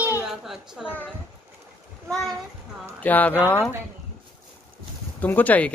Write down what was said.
मिल रहा था, अच्छा लग रहा है। हाँ, क्या रहा? तुमको चाहिए?